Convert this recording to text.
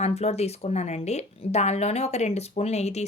Cornflour తీసుకున్నానండి. దానిలోనే ఒక 2 స్పూన్లు నెయ్యి.